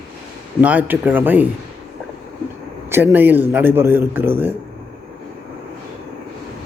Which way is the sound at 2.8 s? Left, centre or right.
Centre.